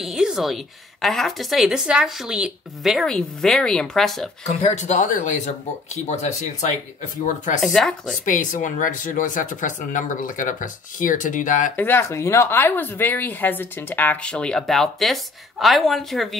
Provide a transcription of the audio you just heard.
Easily. I have to say, this is actually very, very impressive. Compared to the other laser keyboards I've seen, it's like if you were to press space, it wouldn't register. You'd always have to press the number, but look at it, press here to do that. Exactly. You know, I was very hesitant actually about this. I wanted to review